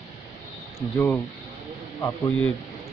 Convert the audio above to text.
जो आपको ये।